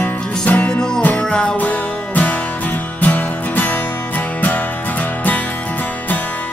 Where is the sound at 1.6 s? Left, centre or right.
Left.